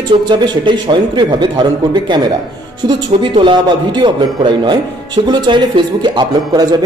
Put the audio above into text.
চোখ যাবে সেটাই স্বয়ংক্রিয়ভাবে ধারণ করবে ক্যামেরা। শুধু ছবি তোলা বা ভিডিও আপলোড করাই নয়, সেগুলো চাইলে ফেসবুকে আপলোড করা যাবে।